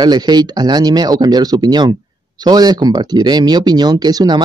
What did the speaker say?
Darle hate al anime o cambiar su opinión. Solo les compartiré mi opinión, que es una